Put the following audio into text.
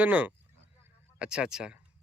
জন্য? আচ্ছা আচ্ছা।